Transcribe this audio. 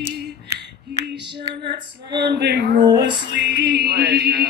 He shall not slumber nor sleep.